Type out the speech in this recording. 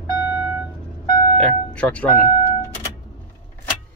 There, truck's running.